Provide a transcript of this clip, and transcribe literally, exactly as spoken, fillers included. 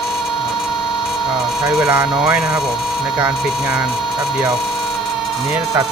ครับ ก็ใช้เวลาน้อยนะครับผมในการปิดงานแป๊บเดียว นี้ตัด